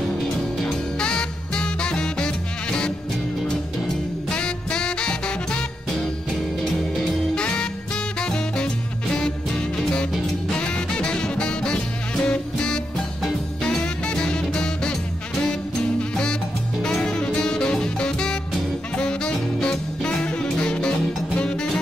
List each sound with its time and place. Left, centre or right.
0.7 s music: centre
4.3 s music: centre
7.3 s music: centre
10.5 s music: centre
16.0 s music: centre